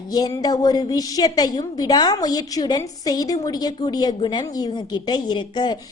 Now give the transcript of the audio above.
எந்த ஒரு விஷயத்தையும் விடாமுயற்சியுடன் செய்து முடிக்கக்கூடிய குணம் இவங்க கிட்ட இருக்கு.